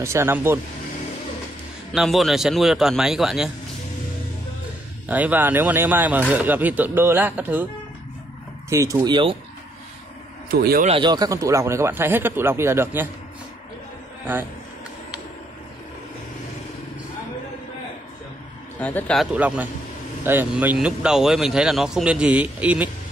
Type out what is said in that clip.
Nó sẽ là 5V. 5V này sẽ nuôi cho toàn máy các bạn nhé. Đấy, và nếu mà nay mai mà gặp hiện tượng đơ lác các thứ thì chủ yếu là do các con tụ lọc này, các bạn thay hết các tụ lọc đi là được nhé. Đấy. Đấy, tất cả các tụ lọc này. Đây, mình lúc đầu ấy mình thấy là nó không nên gì, im ấy.